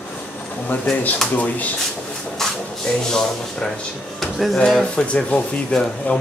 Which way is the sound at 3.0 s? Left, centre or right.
Centre.